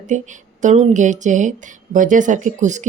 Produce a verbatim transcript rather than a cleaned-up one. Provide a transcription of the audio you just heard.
ते तळून घ्यायचे आहेत. भज्यासारखे खुसखुशीत.